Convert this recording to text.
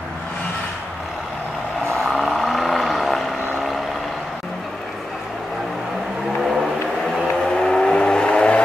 (no speech)